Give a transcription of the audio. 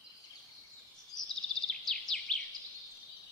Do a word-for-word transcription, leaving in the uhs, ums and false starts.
(no speech)